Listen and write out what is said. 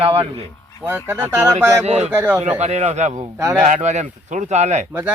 આવવાનું છે. કોઈ કને તારા બાએ બોર કર્યો છે? પેલો કરેલો છે. તારે- હાડવા દે એમ થોડું ચાલે. મજા.